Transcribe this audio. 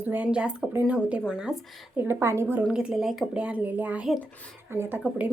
धुयान जास्त कपडे नव्हते पण आज इकडे पाणी भरून घेतलेलं आहे, कपडे आणलेले आहेत आणि आता कपडे.